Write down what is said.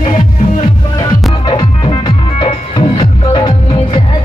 (no speech)